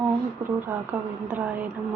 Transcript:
ಓಂ ಗುರು ರಾಘವೇಂದ್ರಾಯ ನಮಃ.